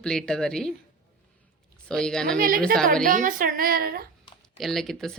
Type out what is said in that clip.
Plate ಅದ ರೀ. So ಈಗ ನಮ್ಮಿಬ್ರು ಸಾಬರಿ. ಸಣ್ಣ ಯಾರ? ಎಲ್ಲಕ್ಕಿಂತ.